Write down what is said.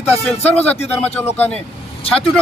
असेल, सर्व जाती धर्माच्या लोकांनी छाती.